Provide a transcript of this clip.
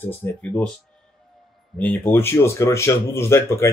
Хотел снять видос. Мне не получилось. Короче, сейчас буду ждать, пока